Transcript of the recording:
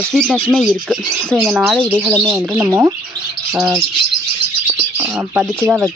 ஸ்வீட்னஸுமே இருக்குது. ஸோ இந்த 4 விதைகளுமே வந்துட்டு நம்ம பதிச்சு தான்.